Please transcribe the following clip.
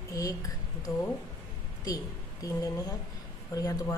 1 2 3, 3 लेने हैं और यहाँ दोबारा।